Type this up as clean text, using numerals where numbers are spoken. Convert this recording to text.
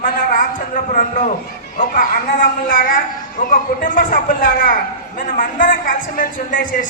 మన రామచంద్రపురంలో ఒక అన్నదమ్ముల్లాగా, ఒక కుటుంబ సభ్యుల్లాగా మనం అందరం కలిసిమెలిసి ఉండే.